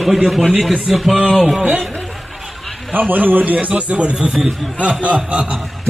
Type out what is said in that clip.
Wɔdeɛ bɔne kɛseɛ paa o. Abɔne wɔ deɛ sɛ ɔsɛ bɔne fafiri.